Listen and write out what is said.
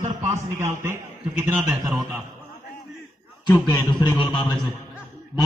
पास निकालते तो कितना बेहतर होता। चूक गए दूसरे गोल मारने से।